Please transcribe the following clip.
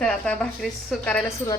तर आता भाकरी करायला सुरुवात.